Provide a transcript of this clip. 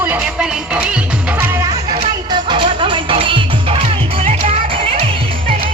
తెస్తానంటివి, సరదాగా సంతకు పోతామంటివి, రంగుల గాజులు వేయిస్తానంటివి.